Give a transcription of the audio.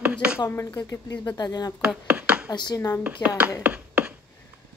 मुझे कमेंट करके प्लीज़ बता देना आपका असली नाम क्या है।